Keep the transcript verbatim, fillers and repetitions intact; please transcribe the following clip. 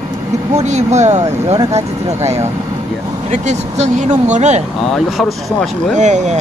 디포리 뭐 여러 가지 들어가요. 예. 이렇게 숙성해 놓은 거를. 아, 이거 하루 숙성하신 거예요? 예, 예.